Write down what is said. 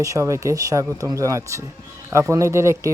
সবাইকে স্বাগতম জানাচ্ছি। আপনাদের একটি